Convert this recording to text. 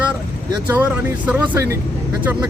याच्यावर आणि सर्व सैनिक याच्यावर.